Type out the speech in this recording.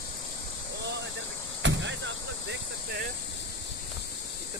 और इधर गाइस आप लोग देख सकते हैं।